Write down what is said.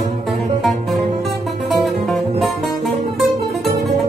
(no speech)